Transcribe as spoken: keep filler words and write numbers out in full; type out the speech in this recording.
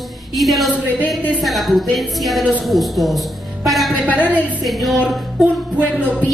y de los rebeldes a la prudencia de los justos, para preparar el Señor un pueblo bien.